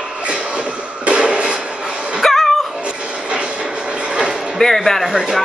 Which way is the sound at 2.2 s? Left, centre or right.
Centre.